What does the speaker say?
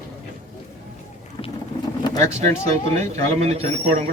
Accidents అవుతున్నాయి, చాలామంది చనిపోవడం.